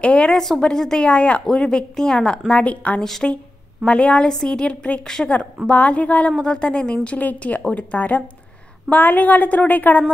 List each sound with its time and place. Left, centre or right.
0.0 s a woman's voice: left
1.0 s a woman's voice: left
3.0 s speech: centre
3.8 s a woman's voice: left
7.2 s a woman's voice: left